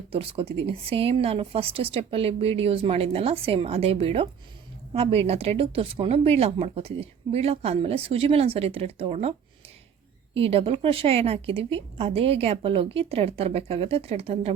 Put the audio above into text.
ತೋರಿಸ್ಕೊತಿದ್ದೀನಿ. Same ನಾನು first ಸ್ಟೆಪ್ಪಲ್ಲಿ bead use ಮಾಡಿದ್ನಲ್ಲ, same ಅದೇ ಬೀಡು. ಆ ಬೀಡನ್ನ ಥ್ರೆಡ್ಡಿಗೆ ತೋರಿಸ್ಕೊಂಡು ಬೀಡ್ ಲಾಕ್ ಮಾಡ್ಕೊತಿದ್ದೀನಿ. ಬೀಡ್ ಲಾಕ್ ಆದಮೇಲೆ ಸೂಜಿ ಮೇಲೆ ಒಂದ್ಸರಿ ಥ್ರೆಡ್ ತೊಗೊಂಡು ಈ ಡಬಲ್ ಕ್ರೋಶ ಏನು ಹಾಕಿದ್ದೀವಿ ಅದೇ ಗ್ಯಾಪಲ್ಲಿ ಹೋಗಿ ಥ್ರೆಡ್ ತರಬೇಕಾಗುತ್ತೆ. ಥ್ರೆಡ್ ತಂದರೆ.